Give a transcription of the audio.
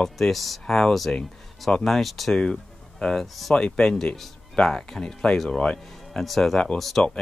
Of this housing. So I've managed to slightly bend it back and it plays all right, and so that will stop.